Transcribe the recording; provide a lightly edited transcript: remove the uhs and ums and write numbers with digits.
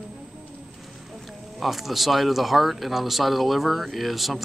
Off the side of the heart and on the side of the liver is something.